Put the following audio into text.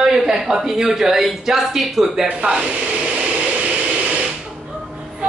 You can continue, Jerlyn. Just skip to that part.